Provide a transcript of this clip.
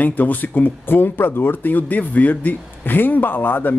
Então você, como comprador, tem o dever de reembalar da